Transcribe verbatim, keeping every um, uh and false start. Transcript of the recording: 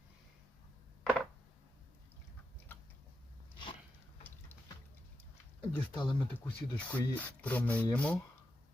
Дістали ми таку сіточку, її промиємо.